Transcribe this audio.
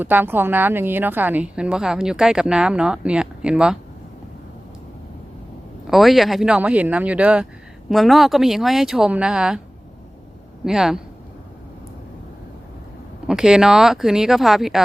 ตามคลองน้ำอย่างนี้เนาะค่ะนี่เห็นบ่ค่ะมันอยู่ใกล้กับน้ำเนาะเนี่ยเห็นบ่ โอ้ยอยากให้พี่น้องมาเห็นน้ำอยู่เด้อเมืองนอกก็มีหิ่งห้อยให้ชมนะคะ นี่ค่ะ โอเคเนาะคืนนี้ก็พาพี่